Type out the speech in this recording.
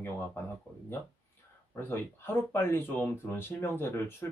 경우가 많았거든요. 그래서 하루빨리 좀 드론 실명제를